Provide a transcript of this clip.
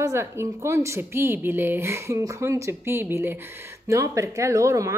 Cosa inconcepibile, inconcepibile, no? Perché loro